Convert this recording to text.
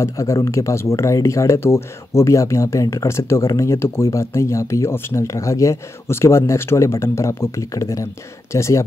अगर उनके पास voter ID card है तो वो भी आप यहाँ पे एंटर कर सकते हो, अगर नहीं है तो कोई बात नहीं, यहाँ पे ये ऑप्शनल रखा गया है। उसके बाद नेक्स्ट वाले बटन पर आपको क्लिक कर देना है। जैसे ही आप